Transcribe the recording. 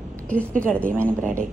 Crispy कर दी मैंने bread एक।